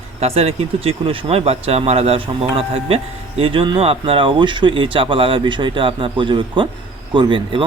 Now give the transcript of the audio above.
তাছাড়া কিন্তু যে কোনো সময় বাচ্চা মারা যাওয়ার সম্ভাবনা থাকবে। এই জন্য আপনারা অবশ্যই এই চাপা লাগার বিষয়টা আপনার পর্যবেক্ষণ করবেন এবং।